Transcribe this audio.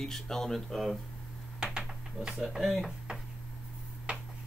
Each element of the set A.